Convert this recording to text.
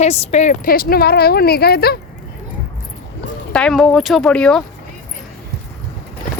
ફેસનો વારો આવ્યો નહીં કાંઈ તો ટાઈમ બહુ ઓછો પડ્યો.